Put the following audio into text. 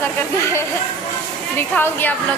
करके दिखाऊंगी आप लोग।